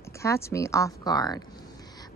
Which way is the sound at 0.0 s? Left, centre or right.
Centre.